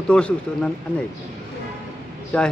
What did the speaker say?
Tuor suk chu nan a nei. Cha.